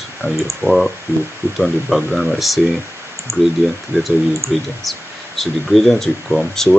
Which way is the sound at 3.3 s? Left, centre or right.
Right.